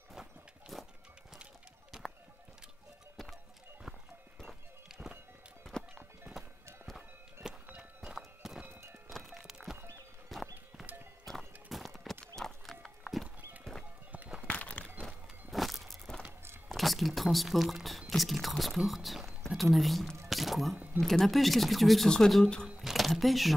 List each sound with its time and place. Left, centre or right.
0.1 s walk: centre
4.4 s music: centre
5.7 s music: centre
7.7 s music: centre
10.3 s clip-clop: centre
12.8 s horse: centre
14.5 s a sound: left
15.0 s a sound: centre
18.1 s speech: centre
20.2 s squish: centre
20.7 s speech: right
21.0 s speech: centre
22.8 s a sound: centre